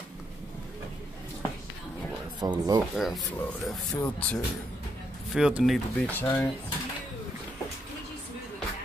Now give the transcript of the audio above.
For low airflow, that filter need to be changed.